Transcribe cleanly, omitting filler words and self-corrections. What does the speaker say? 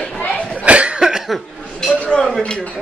What's wrong with you?